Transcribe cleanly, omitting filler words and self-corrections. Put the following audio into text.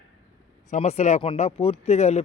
సమస్య లేకుండా పూర్తిగా.